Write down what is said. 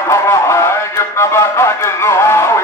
فرحها، جبنا باقات الزهور.